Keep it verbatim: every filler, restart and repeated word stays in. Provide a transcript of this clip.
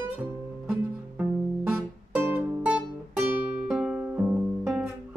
(no speech)